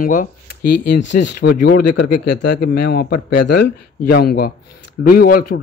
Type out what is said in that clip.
ही insist, वो जोर दे करके कहता है कि मैं वहाँ पर पैदल जाऊँगा। Do you also